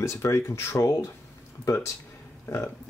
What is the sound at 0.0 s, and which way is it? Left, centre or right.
Speech, left.